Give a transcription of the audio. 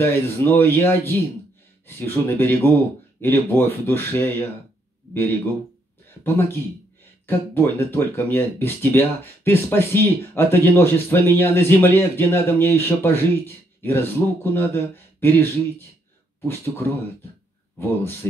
Зной, я один сижу на берегу, и любовь в душе я берегу. Помоги, как больно только мне без тебя. Ты спаси от одиночества меня на земле, где надо мне еще пожить, и разлуку надо пережить. Пусть укроет волосы.